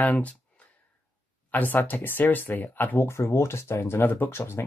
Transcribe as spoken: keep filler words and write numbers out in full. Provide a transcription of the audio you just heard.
And I decided to take it seriously. I'd walk through Waterstones and other bookshops and think,